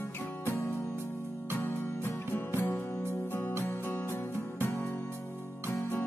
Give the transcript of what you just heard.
(no speech)